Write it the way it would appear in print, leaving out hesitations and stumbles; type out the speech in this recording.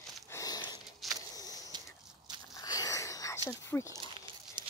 I said freaking.